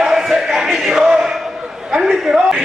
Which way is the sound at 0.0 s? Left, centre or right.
Centre.